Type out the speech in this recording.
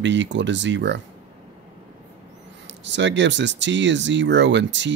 Be equal to 0. So that gives us t is 0 and t